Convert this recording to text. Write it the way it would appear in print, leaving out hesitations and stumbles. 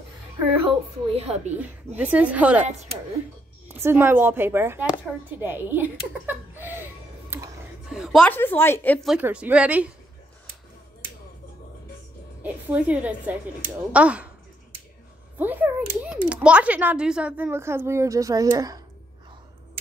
Her hopefully hubby. This is, hold up. That's her. This is my wallpaper. That's her today. Watch this light. It flickers. You ready? It flickered a second ago. Oh. Flicker again. Watch it not do something because we were just right here.